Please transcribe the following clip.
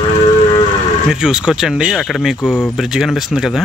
మీరు చూసుకోవచ్చండి, అక్కడ మీకు బ్రిడ్జ్ కనిపిస్తుంది కదా.